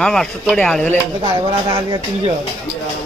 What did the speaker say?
আর 500 টিঁয়া হারি ফেলে।